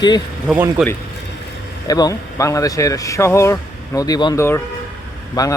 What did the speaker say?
ভ্রমণ করি এবং বাংলাদেশের শহর, নদী বন্দর, বাংলা।